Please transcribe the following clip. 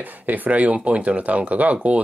フライオンポイントの単価が5